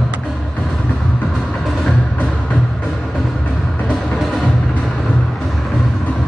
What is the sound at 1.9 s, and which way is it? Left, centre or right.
Music, left.